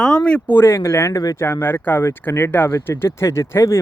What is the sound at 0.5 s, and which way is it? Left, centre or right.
Speech, left.